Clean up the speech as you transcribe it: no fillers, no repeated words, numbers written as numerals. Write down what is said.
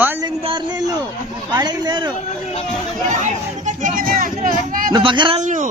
వాళ్ళు దింగుతారు నీళ్ళు, పడేకి లేరు. నువ్వు పక్కరాలు నువ్వు.